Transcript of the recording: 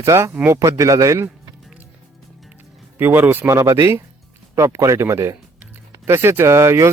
मोफत दिला जाईल, प्युअर उस्मानाबादी टॉप क्वालिटीमध्ये. तसेच.